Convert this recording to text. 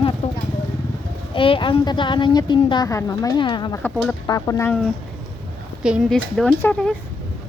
To. Eh, ang dadaanan niya tindahan. Mamaya, makapulot pa ako ng candies doon, Charis.